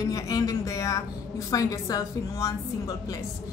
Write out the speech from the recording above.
When you're ending there, you find yourself in one single place.